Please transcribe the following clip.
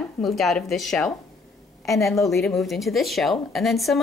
Moved out of this shell, and then Lolita moved into this shell, and then some